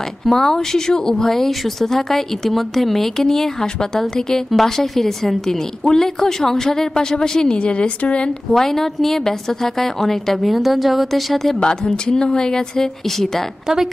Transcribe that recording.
মা ও শিশু উভয়েই সুস্থ থাকায় ইতিমধ্যে মেয়েকে নিয়ে হাসপাতাল থেকে বাসায় ফিরেছেন তিনি। উল্লেখ্য, সংসারের পাশাপাশি নিজের restaurant why not নিয়ে ব্যস্ত থাকায় অনেকটা বিনোদন জগতের সাথে বাঁধন ছিন্ন হয়ে গেছে ঈশিতার। তবে